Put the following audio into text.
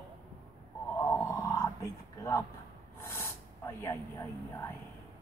Oh, een beetje krap. Ai, ai, ai, ai.